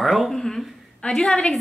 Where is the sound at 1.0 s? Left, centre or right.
Left.